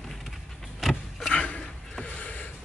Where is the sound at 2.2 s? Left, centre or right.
Left.